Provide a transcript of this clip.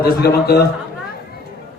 Jersey क्रमांक.